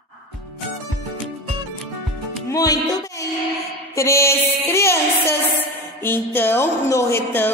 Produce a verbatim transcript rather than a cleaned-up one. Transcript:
Muito bem, três crianças. Então, no retângulo.